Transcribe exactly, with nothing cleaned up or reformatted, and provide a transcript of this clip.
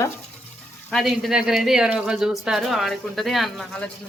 అది ఇంటి దగ్గర అయితే ఎవరో ఒకరు చూస్తారు, ఆడుకుంటుంది అన్న ఆలోచన.